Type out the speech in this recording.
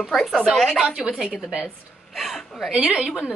Prank so bad. So we thought you would take it the best. Right. And you wouldn't.